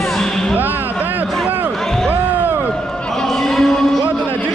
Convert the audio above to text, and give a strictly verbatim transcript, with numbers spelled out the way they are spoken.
Да, да, вот! Вот она.